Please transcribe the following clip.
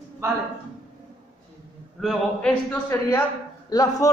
¿Vale? Luego, esto sería la forma.